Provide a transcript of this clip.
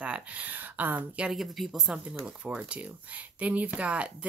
that. You got to give the people something to look forward to. Then you've got